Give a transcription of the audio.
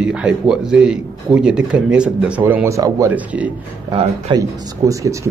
Haifuwa zai goge dukkan message da sauran wasu abubuwa da suke kai ko suke cikin.